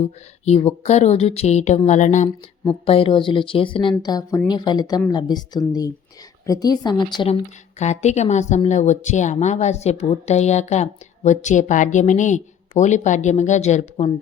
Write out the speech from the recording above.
ఈ ఒక్కరోజు చేయటం వలన 30 రోజులు చేసినంత పుణ్య ఫలితం లభిస్తుంది. ప్రతి సంవత్సరం కార్తీక మాసంలో వచ్చే అమావాస్య పూర్తయ్యాక వచ్చే పాడ్యమినే పోలిపాడ్యమిగా జరుపుకుంటారు.